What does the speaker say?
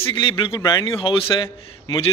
Basically बिल्कुल brand new house है। मुझे।